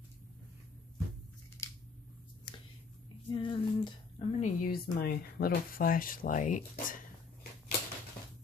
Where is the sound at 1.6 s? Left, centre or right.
Centre.